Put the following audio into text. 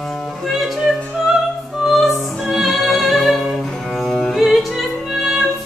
Which if man forsake, which if man.